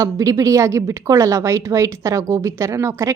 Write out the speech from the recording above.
ಬಿಡಿ ಬಿಡಿಯಾಗಿ ಬಿಟ್ಕೊಳ್ಳಲ್ಲ, white white ಥರ ಗೋಬಿ ಥರ. ನಾವು ಕರೆಕ್ಟ್.